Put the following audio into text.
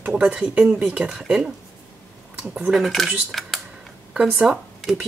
Pour batterie NB4L. Donc vous la mettez juste comme ça. Et puis